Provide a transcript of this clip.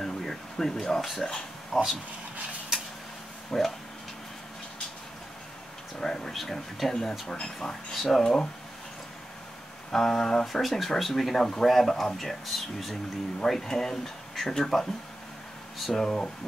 We are completely offset. Awesome. Well, it's alright, we're just going to pretend that's working fine. So, first things first is we can now grab objects using the right hand trigger button. So